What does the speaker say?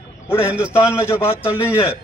पूरे हिंदुस्तान में जो बात चल रही है।